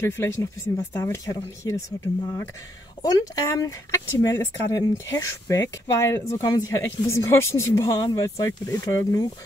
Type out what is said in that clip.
Vielleicht noch ein bisschen was da, weil ich halt auch nicht jede Sorte mag. Und Actimel ist gerade ein Cashback, weil so kann man sich halt echt ein bisschen Kosten sparen, weil das Zeug wird eh teuer genug.